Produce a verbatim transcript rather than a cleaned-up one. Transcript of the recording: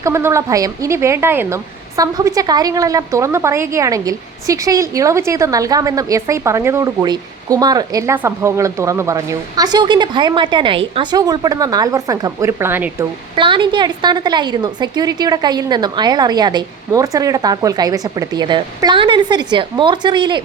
മെന്നുള്ള ഭയം ഇനി വേണ്ട എന്നും സംഭവിച്ച കാര്യങ്ങളെല്ലാം തുറന്നു പറയുകയാണെങ്കിൽ ശിക്ഷയിൽ ഇളവ് ചെയ്ത് നൽകാമെന്നും എസ് I പറഞ്ഞതോടുകൂടി കുമാർ എല്ലാ സംഭവങ്ങളും തുറന്നു പറഞ്ഞു. അശോകിന്റെ ഭയം മാറ്റാനായി അശോക് ഉൾപ്പെടുന്ന നാൽവർ സംഘം ഒരു പ്ലാൻ ഇട്ടു. പ്ലാനിന്റെ അടിസ്ഥാനത്തിലായിരുന്നു സെക്യൂരിറ്റിയുടെ കയ്യിൽ നിന്നും അയാൾ അറിയാതെ മോർച്ചറിയുടെ താക്കോൽ കൈവശപ്പെടുത്തിയത്. പ്ലാൻ അനുസരിച്ച് മോർച്ചറിയിലെ